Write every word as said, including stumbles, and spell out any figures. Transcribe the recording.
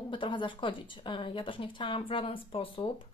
Mógłby trochę zaszkodzić. Ja też nie chciałam w żaden sposób.